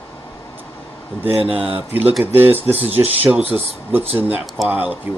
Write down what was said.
And then if you look at this, this is just shows us what's in that file if you